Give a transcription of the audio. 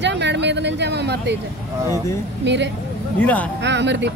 మేడ మీద నుంచి ఏమో అమర్తేజ. మీరే. మీరా? అమర్దీప్.